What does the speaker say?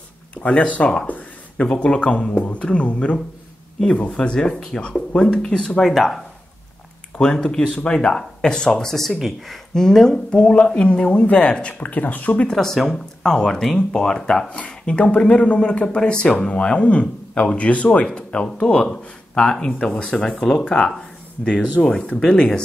Olha só, eu vou colocar um outro número e vou fazer aqui, ó. Quanto que isso vai dar? Quanto que isso vai dar? É só você seguir. Não pula e não inverte, porque na subtração a ordem importa. Então, o primeiro número que apareceu não é 1, é o 18, é o todo, tá? Então, você vai colocar 18, beleza.